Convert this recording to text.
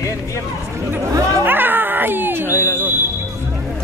Bien, bien. ¡Ay!